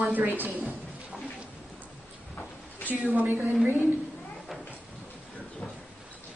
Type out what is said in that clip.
1 through 18. Do you want me to go ahead and read?